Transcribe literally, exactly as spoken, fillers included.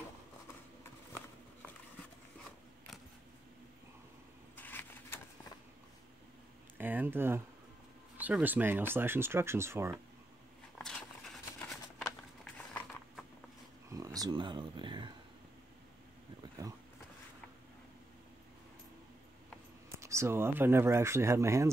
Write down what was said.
And the service manual slash instructions for it. I'm gonna zoom out a little bit here. There we go. So I've never actually had my hands